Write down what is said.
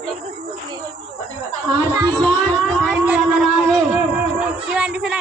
आरतीचा टाइम झालेला आहे. शिवान.